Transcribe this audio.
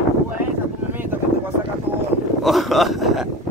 Tú esa, tú mimito, que te voy a sacar tu ojo.